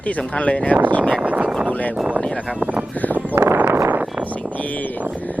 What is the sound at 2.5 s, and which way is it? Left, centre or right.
Speech, right.